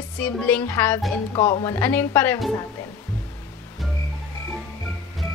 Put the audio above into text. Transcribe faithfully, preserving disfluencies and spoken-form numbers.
Sibling have in common? Ano yung pareho sa atin?